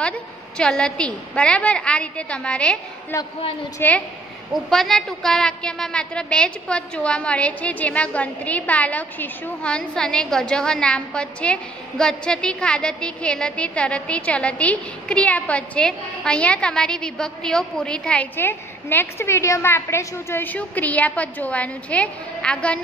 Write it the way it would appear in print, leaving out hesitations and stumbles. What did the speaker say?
ચલતી. બરાબર? આ રીતે તમારે લખવાનું છે. ઉપરના ટૂંકા વાક્યમાં માત્ર બે જ પદ જોવા મળે છે, જેમાં ગંત્રી, બાલક, શિશુ, હંસ અને ગજહ નામપદ છે. ગચ્છતિ, ખાદતી, ખેલતી, તરતી, ચલતી ક્રિયાપદ છે. અહીંયા તમારી વિભક્તિઓ પૂરી થાય છે. નેક્સ્ટ વિડીયોમાં આપણે શું જોઈશું? ક્રિયાપદ જોવાનું છે. આગળનું.